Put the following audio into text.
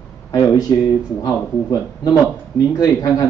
还有一些符号的部分。那么您可以看看。